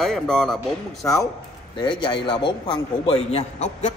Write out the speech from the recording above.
Em đo là 46, đĩa dày là 4 phân phủ bì nha, ốc rất.